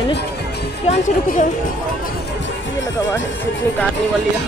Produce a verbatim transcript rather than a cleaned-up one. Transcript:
क्या से रुक जाओ, ये लगा हुआ है सिडनी कार्निवल।